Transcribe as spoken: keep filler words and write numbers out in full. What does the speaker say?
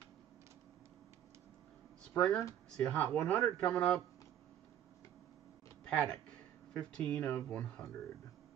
Springer, see a hot one hundred coming up. Paddock, fifteen of one hundred.